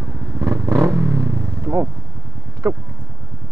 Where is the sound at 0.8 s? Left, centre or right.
Right.